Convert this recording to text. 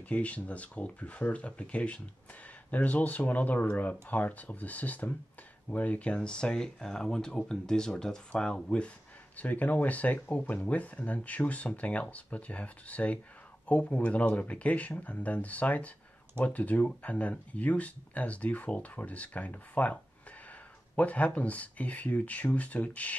Application that's called preferred application. There is also another part of the system where you can say I want to open this or that file with. So you can always say open with and then choose something else, but you have to say open with another application and then decide what to do and then use as default for this kind of file. What happens if you choose to